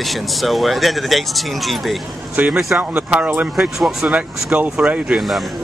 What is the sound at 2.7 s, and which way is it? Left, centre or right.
Speech, right.